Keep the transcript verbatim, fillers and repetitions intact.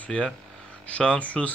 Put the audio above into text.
Suya. Şu an su.